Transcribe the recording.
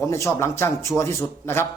ผมเนี่ยชอบหลังช่างชัวร์ที่สุดนะครับ